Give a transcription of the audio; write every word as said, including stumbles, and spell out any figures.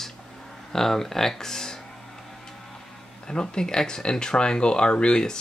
Um, X, I don't think X and triangle are really